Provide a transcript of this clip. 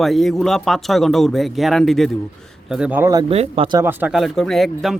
ভাই এগুলা 5-6 ঘন্টা উঠবে, গ্যারান্টি দিয়ে দিব। যাদের ভালো লাগবে বাচ্চা 5টা কালেক্ট করবেন, একদম।